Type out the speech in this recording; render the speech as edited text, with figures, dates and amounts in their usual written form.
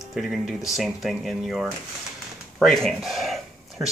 Then you're going to do the same thing in your right hand. Here's